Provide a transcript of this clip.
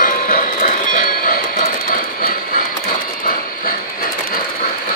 (no speech)